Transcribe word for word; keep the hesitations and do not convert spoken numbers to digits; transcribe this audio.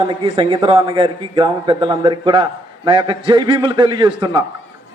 అన్నకి, సంగీతరావు అన్న గారికి, గ్రామ పెద్దలందరికీ కూడా నా యొక్క జై భీములు తెలియజేస్తున్నా.